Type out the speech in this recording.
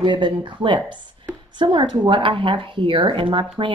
Ribbon clips, similar to what I have here in my